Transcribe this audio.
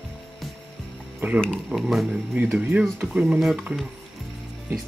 Вже в мене відео є з такою монеткою. І з